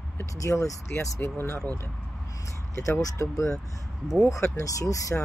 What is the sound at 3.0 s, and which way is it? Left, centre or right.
Speech, left.